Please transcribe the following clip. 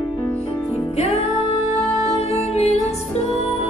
Regálenme las flores.